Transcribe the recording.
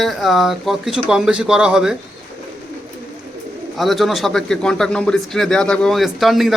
কিছু কম বেশি করা হবে আলোচনা সাপেক্ষে। কন্ট্যাক্ট নম্বর স্ক্রিনে দেওয়া থাকবে এবং স্ট্যান্ডিং।